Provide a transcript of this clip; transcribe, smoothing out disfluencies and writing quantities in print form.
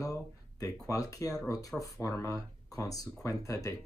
De cualquier otra forma con su cuenta de.